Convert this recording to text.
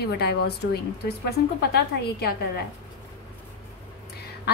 What I was doing. तो इस person को पता था ये क्या कर रहा है।